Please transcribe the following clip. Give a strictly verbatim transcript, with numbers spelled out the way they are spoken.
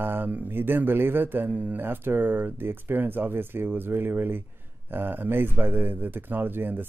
Um, he didn't believe it, and after the experience, obviously, he was really, really uh, amazed by the, the technology and the